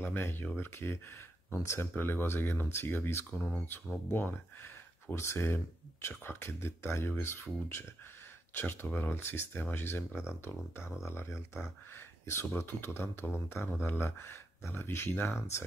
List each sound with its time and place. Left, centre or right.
0.0 s speech: left
5.1 s speech: left